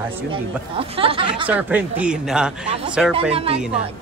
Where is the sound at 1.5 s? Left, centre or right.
Centre.